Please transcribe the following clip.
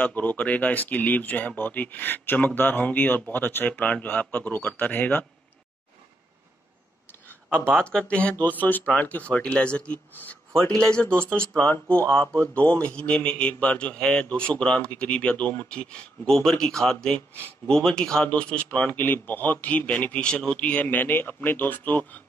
Grow करेगा। इसकी leaves जो हैं बहुत ही चमकदार होंगी और बहुत अच्छा ये प्लांट जो है आपका ग्रो करता रहेगा। अब बात करते हैं दोस्तों इस प्लांट के फर्टिलाइज़र की। फर्टिलाइज़र दोस्तों इस प्लांट को आप 2 महीने में एक बार जो है 200 ग्राम के करीब या 2 मुट्ठी गोबर की खाद दें। गोबर की खाद दोस्तों इस प्लांट के लिए बहुत ही बेनिफिशियल होती है। मैंने अपने दोस्तों